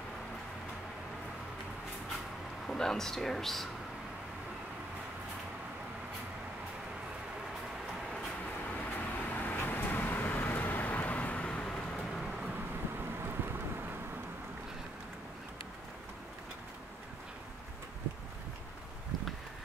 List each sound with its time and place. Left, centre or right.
2.6 s speech: centre
8.7 s vehicle: left; by 11.8 s centre
13.2 s vehicle: right